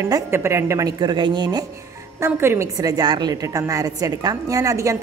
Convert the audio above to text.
ഇതിപ്പോൾ 2 മണിക്കൂർ കഴിഞ്ഞ് കഴിഞ്ഞ് നമുക്കൊരു മിക്സിയുടെ ജാറിലിട്ടിട്ടൊന്ന് അരച്ചെടുക്കാം. ഞാൻ അധികം